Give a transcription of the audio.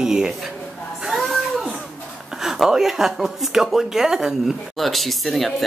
Oh yeah, let's go again. Look, she's sitting up there.